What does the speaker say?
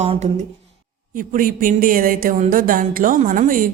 బాగుంటుంది. ఇప్పుడు ఈ పిండి ఏదైతే ఉందో దాంట్లో మనం ఈ